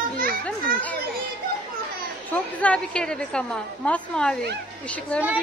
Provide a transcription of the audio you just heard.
Biliyoruz değil mi bunun için? Çok güzel bir kelebek ama. Masmavi. Işıklarını.